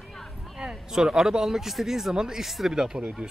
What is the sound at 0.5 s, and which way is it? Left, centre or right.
Speech, centre.